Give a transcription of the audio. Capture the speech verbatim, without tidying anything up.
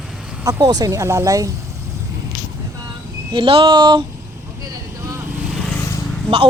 Ako usay ni alalay. Hello. Mao.